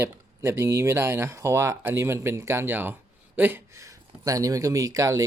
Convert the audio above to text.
เหน็บอย่างนี้ไม่ได้นะ เพราะว่าอันนี้มันเป็นก้านยาว เอ้ย แต่อันนี้มันก็มีก้านเล็ก